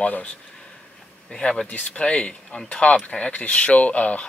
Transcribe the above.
Models. They have a display on top, can actually show.